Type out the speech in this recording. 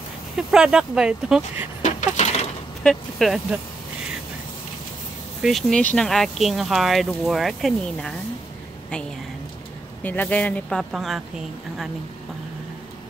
Product ba ito? Product. Finish ng aking hard work kanina. Ayan. Nilagay na ni Papa ang aming.